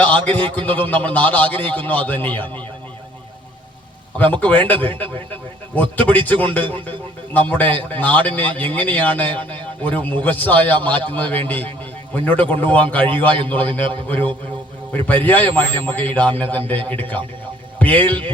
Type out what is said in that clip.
ആഗ്രഹിക്കുന്നതും നമ്മൾ നാട് ആഗ്രഹിക്കുന്നതും അത് തന്നെയാണ്. അപ്പൊ നമുക്ക് വേണ്ടത് ഒത്തുപിടിച്ചുകൊണ്ട് നമ്മുടെ നാടിനെ എങ്ങനെയാണ് ഒരു മുഖച്ഛായ മാറ്റുന്നതിന് വേണ്ടി മുന്നോട്ട് കൊണ്ടുപോകാൻ കഴിയുക എന്നുള്ളതിന് ഒരു പര്യായമായിട്ട് നമുക്ക് ഈ ഡാമിനെ തന്നെ എടുക്കാം. പേരിൽ.